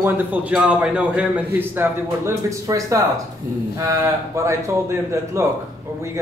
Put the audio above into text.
Wonderful job. I know him and his staff, they were a little bit stressed out. But I told them that, look, we